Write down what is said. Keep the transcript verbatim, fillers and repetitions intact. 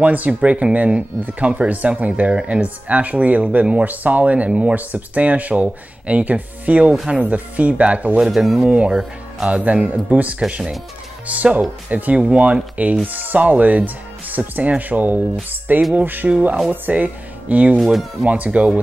Once you break them in, the comfort is definitely there, and it's actually a little bit more solid and more substantial, and you can feel kind of the feedback a little bit more uh, than Boost cushioning. So if you want a solid, substantial, stable shoe, I would say you would want to go with